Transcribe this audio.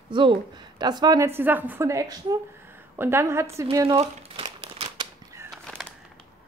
So, das waren jetzt die Sachen von Action. Und dann hat sie mir noch